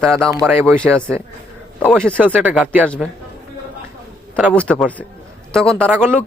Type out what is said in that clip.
তারা দাম বাড়াই বসে আছে, তো অবশ্যই সেলসে একটা ঘাটতি আসবে, তারা বুঝতে পারছে। তখন তারা করলো।